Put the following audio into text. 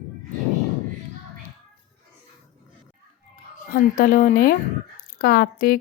అంతలోనే కార్తీక్.